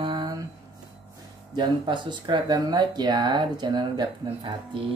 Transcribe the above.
Jangan lupa subscribe dan like ya di channel David dan Fatih.